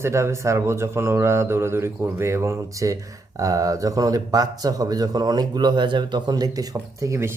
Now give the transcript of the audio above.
সেটআপে ছাড়বো যখন ওরা দৌড়াদৌড়ি করবে এবং হচ্ছে যখন ওদের বাচ্চা হবে, যখন অনেকগুলো হয়ে যাবে, তখন দেখতে সব থেকে বেশি।